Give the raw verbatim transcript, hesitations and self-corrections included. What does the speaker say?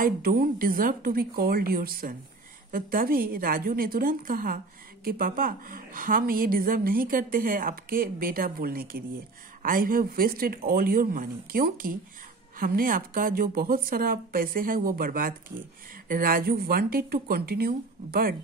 I don't deserve to be called your son. तो तभी राजू ने तुरंत कहा कि पापा, हम ये डिजर्व नहीं करते हैं आपके बेटा बोलने के लिए। I have wasted all your money, क्योंकि हमने आपका जो बहुत सारा पैसे है वो बर्बाद किए। Raju wanted to continue but.